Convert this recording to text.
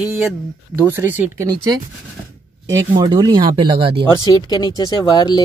ये दूसरी सीट के नीचे एक मॉड्यूल यहाँ पे लगा दिया और सीट के नीचे से वायर ले।